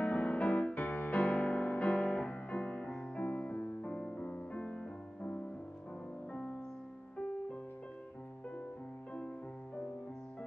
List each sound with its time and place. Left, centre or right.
0.0 s music: left
0.8 s music: left; by 5.4 s centre